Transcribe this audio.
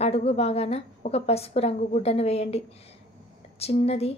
అడుగు భాగాన ఒక పసుపు రంగు గుడ్డను వేయండి. చిన్నది.